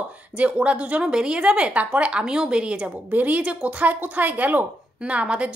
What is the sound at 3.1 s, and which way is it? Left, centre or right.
A woman's voice, right.